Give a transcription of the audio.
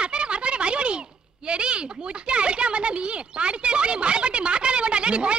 അത്തരം വർത്താനം വരുവടി. എടി, മുറ്റ അടിക്കാൻ വന്ന നീ അടിച്ചടി മരപ്പട്ടി മാക്കാനെ കൊണ്ടല്ലേ പോയത്?